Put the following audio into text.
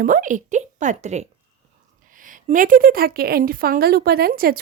নেব একটি পাত্রে। মেথিতে থাকে অ্যান্টিফাঙ্গাল উপাদান, যা